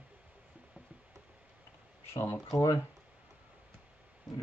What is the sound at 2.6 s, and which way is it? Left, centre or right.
Speech, left.